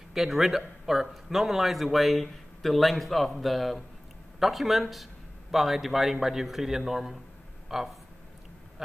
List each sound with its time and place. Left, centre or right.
0.1 s a man's voice: centre